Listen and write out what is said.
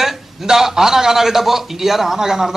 இந்த ஆனா கானா கிட்ட போ. இங்க யாரும் ஆனா கானா இருந்தா.